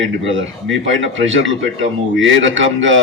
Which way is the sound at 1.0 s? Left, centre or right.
Right.